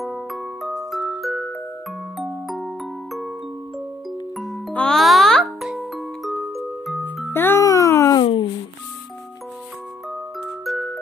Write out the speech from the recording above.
Up, down.